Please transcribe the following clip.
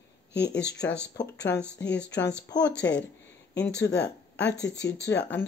He is transported into the attitude, to an